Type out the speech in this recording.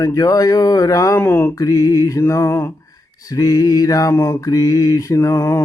Joy Ram Krishna Shriram Krishna.